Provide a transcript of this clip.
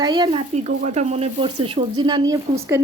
নাতিগো কথা মনে পড়ছে, সবজি না নিয়ে ফুচকা।